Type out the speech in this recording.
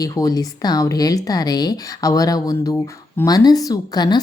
ಹೋಲಿಸ್ತಾ ಅವ್ರು ಹೇಳ್ತಾರೆ, ಅವರ ಒಂದು ಮನಸ್ಸು ಕನಸು.